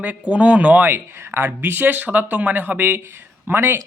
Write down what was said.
কোনো নয়। আর বিশেষ সদর্থক মানে হবে মানে।